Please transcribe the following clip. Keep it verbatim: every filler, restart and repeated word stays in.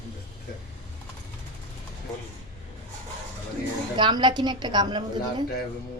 গামলা কিনে একটা গামলার মধ্যে দিলে।